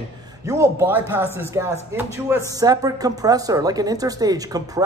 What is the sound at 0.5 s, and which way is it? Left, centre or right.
A man's voice, centre.